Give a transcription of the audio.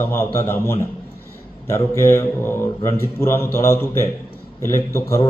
આવતા ગામોના, ધારો કે રણજીતપુરાનું તળાવ તૂટે એટલે તો કરોડ.